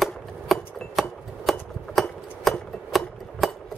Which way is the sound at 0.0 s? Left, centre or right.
Centre.